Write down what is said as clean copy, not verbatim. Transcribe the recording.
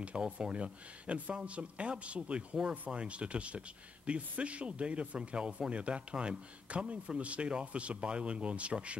California and found some absolutely horrifying statistics. The official data from California at that time, coming from the State Office of Bilingual Instruction,